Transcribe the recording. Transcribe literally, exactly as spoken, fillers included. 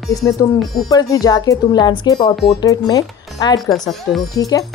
इसमें तुम ऊपर भी जाके तुम लैंडस्केप और पोर्ट्रेट में ऐड कर सकते हो, ठीक है।